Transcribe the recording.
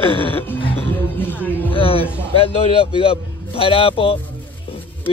That loaded up. We got pineapple.